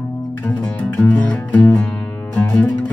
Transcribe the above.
(no speech)